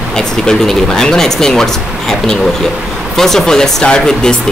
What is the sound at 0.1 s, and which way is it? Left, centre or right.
Speech, centre.